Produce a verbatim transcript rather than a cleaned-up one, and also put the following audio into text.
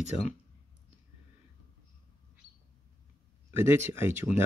Vedeți aici unde